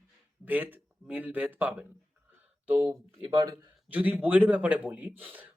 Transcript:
ভেদ মিল ভেদ পাবেন। তো এবার যদি বইয়ের ব্যাপারে বলি,